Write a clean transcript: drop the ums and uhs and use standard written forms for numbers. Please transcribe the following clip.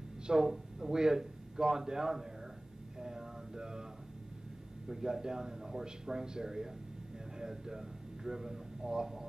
So we had gone down there, and we got down in the Horse Springs area and had driven off.